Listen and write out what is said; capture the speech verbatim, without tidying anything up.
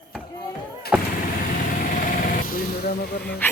പുലിനൂരാന്ന് പറഞ്ഞത്.